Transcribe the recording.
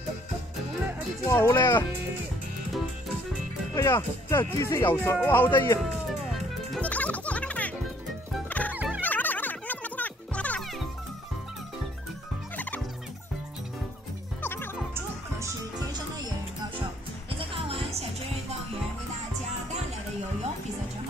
哇，好叻啊！哎呀，真係豬識游水，哇，好得意啊！豬可是天生的游泳高手。那在看完小豬運動員為大家帶來的游泳比賽之後。